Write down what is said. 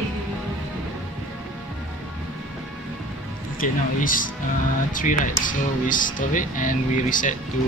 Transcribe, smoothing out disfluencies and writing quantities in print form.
Okay, now it's 3, right? So we stop it and we reset to